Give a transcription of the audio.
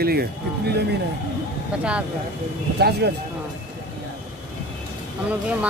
कितनी जमीन है? 50 गज। 50 गज। हाँ। हमने भी।